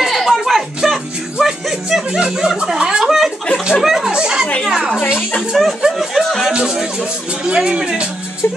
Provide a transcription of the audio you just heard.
Wait, wait, wait. Wait a minute.